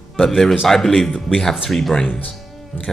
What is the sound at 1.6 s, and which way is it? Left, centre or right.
Speech, centre.